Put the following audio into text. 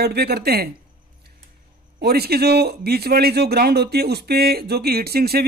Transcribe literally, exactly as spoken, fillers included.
पे करते हैं। और इसकी जो बीच वाली जो ग्राउंड होती है उस पर जो कि हीट सिंक से भी।